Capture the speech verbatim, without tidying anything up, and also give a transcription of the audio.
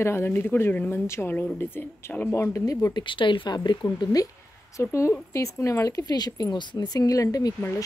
రాదండి. ఇది కూడా చూడండి, మంచి all over design, చాలా బాగుంటుంది. Boutique style fabric ఉంటుంది. సో టూ తీసుకునే వాళ్ళకి ఫ్రీ షిప్పింగ్ వస్తుంది. సింగిల్ అంటే మీకు మళ్ళీ.